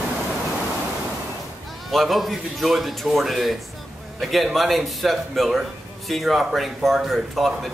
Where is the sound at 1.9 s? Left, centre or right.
Centre.